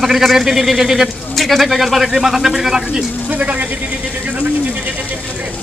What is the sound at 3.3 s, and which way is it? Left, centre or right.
Speech, right.